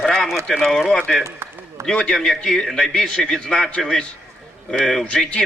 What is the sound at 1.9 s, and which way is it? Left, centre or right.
Speech, centre.